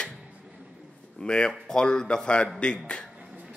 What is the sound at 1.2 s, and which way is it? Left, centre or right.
A man's voice, centre.